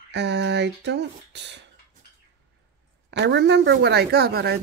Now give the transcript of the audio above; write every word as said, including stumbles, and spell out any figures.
I don't, I remember what I got, but I